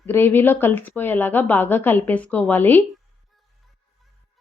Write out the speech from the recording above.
గ్రేవీలో కలిసిపోయేలాగా బాగా కలిపేసుకోవాలి.